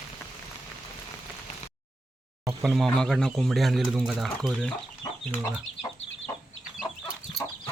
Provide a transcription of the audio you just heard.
आपण मामाकडनं कोंबडी आणलेलं तुमका दाखवतोय. हे बघा.